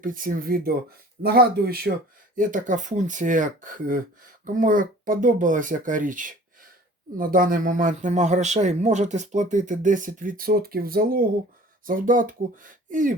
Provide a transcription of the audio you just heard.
Під цим відео. Нагадую, що є така функція, як кому як подобалась яка річ, на даний момент нема грошей, можете сплатити 10% залогу, завдатку і